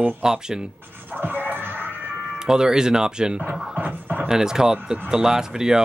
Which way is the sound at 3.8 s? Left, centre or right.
Right.